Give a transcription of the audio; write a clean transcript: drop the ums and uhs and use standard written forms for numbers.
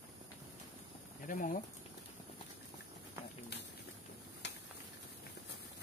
Ya monggo.